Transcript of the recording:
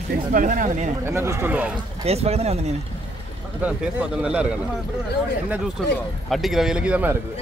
என்ன ஜூஸ் சொல்லுவாங்க? டேஸ்ட் பார்க்க தானே வந்து நீ. இப்போ டேஸ்ட் பார்த்தா நல்லா இருக்கண்ணா. என்ன ஜூஸ் சொல்லுவாங்க? அடிக்கிற வேலைக்கு தான் இருக்குது.